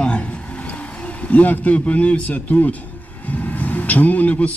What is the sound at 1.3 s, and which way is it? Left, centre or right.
A man's voice, left.